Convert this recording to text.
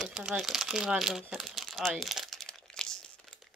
Because I got two random sets of eyes.